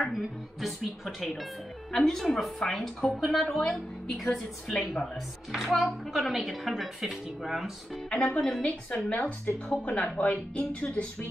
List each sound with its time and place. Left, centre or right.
0.2 s a woman's voice: centre
1.9 s a woman's voice: centre
5.5 s a woman's voice: centre
8.1 s a woman's voice: left
8.4 s a woman's voice: centre
8.6 s a woman's voice: left